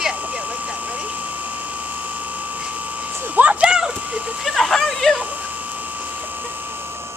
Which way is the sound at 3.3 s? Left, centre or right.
Right.